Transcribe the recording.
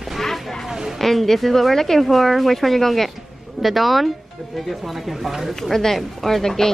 And this is what we're looking for. Which one you gonna get? The Dawn? The biggest one I can find. Or the game?